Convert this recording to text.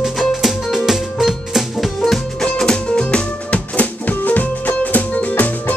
(no speech)